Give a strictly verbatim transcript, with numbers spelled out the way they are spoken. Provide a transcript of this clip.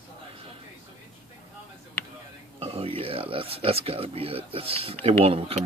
Oh yeah, that's that's got to be it. That's it won't even come.